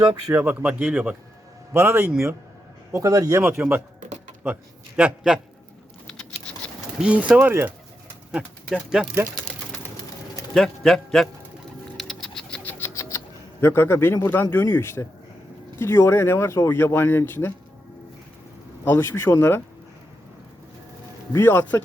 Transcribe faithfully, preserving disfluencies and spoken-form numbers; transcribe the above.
Güzel kuş ya, bak bak geliyor bak. Bana da inmiyor. O kadar yem atıyorum bak. Bak gel gel. Bir inse var ya. Heh, gel gel gel. Gel gel gel. Yok kanka, benim buradan dönüyor işte. Gidiyor oraya, ne varsa o yabanilerin içinde. Alışmış onlara. Bir atsa.